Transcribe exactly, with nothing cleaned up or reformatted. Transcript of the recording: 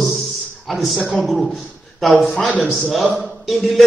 Are the second group that will find themselves in the.